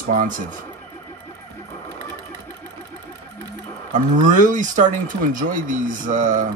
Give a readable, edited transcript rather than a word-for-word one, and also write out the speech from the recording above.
Responsive. I'm really starting to enjoy these.